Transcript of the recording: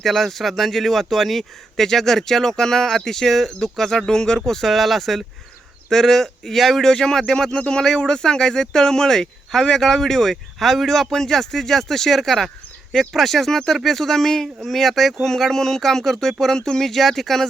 त्याला श्रद्धांजली वाहतो आणि त्याच्या घरच्या लोकांना अतिशय दुःखाचा डोंगर कोसळलेला असेल. तर या व्हिडिओच्या माध्यमातून तुम्हाला एवढंच सांगायचं आहे, तळमळ आहे हा वेगळा व्हिडिओ आहे. हा व्हिडिओ आपण जास्तीत जास्त शेअर करा. एक प्रशासनातर्फे सुद्धा मी आता एक होमगार्ड म्हणून काम करतोय, परंतु मी ज्या ठिकाणं.